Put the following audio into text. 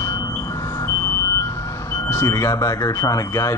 I see the guy back there trying to guide